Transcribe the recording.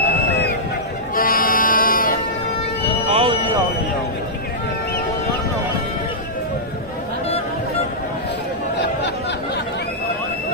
आओ जी, आओ जी, आओ।